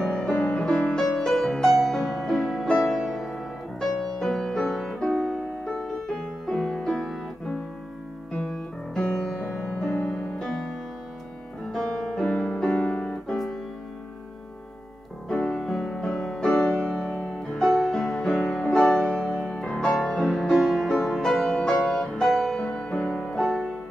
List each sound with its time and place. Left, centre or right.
0.0 s music: centre; by 10.3 s left
10.4 s music: centre
11.7 s piano: centre
15.2 s music: centre
15.6 s music: centre